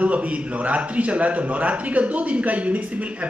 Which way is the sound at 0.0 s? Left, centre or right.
Right.